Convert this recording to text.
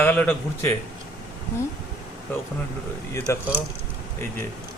লাগালে ওটা ঘুরছে। হুম। তো ওখানে ইয়ে দেখো, এই যে।